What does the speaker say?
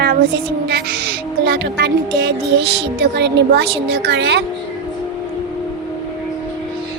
চিচিঙ্গাগুলো একটা পানিতে দিয়ে সিদ্ধ করে নিব সুন্দর করে।